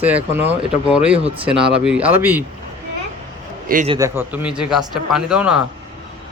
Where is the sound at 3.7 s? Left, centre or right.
Right.